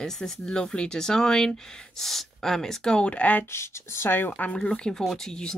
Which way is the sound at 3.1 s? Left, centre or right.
Left.